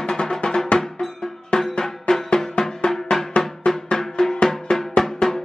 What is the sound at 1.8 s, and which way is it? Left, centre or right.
Music, centre.